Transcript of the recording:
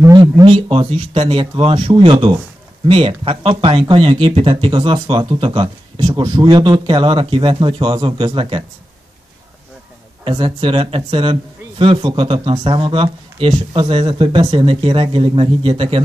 Mi az Istenért van súlyadó? Miért? Hát apáink, anyáink építették az aszfalt utakat, és akkor súlyadót kell arra kivetni, hogyha azon közlekedsz? Ez egyszerűen fölfoghatatlan számomra, és az a helyzet, hogy beszélnék én reggelig, mert higgyétek el,